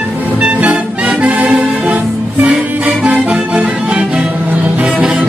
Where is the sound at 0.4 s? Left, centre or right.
Right.